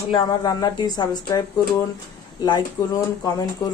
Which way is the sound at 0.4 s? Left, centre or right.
Centre.